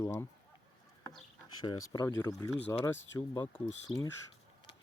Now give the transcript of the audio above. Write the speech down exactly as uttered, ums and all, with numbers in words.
Вам, що я справді роблю зараз цю бакову суміш.